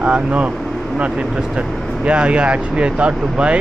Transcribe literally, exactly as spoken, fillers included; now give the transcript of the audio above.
Uh, no, I'm not interested. Yeah, yeah, actually I thought to buy.